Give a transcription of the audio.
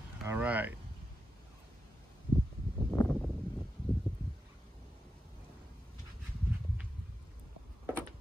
All right.